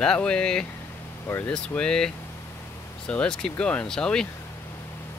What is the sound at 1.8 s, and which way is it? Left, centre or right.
Speech, centre.